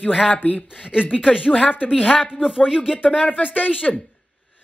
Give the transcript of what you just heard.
You happy is because you have to be happy before you get the manifestation.